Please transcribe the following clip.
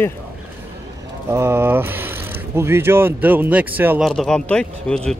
Бул видео Daewoo Nexia'ларды камтыйт. Өзү.